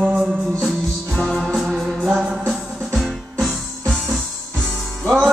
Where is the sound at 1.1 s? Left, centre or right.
Centre.